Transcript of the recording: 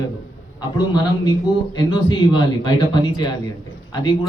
అప్పుడు మనం మీకు ఎన్ఓసి ఇవ్వాలి బయట పని చేయాలి అంటే. అది కూడా.